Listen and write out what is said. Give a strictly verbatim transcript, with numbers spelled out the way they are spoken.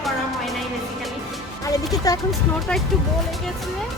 করা হয় নাই বেসিক্যালি। আর এদিকে তো এখন স্নোটা একটু গলে গেছে।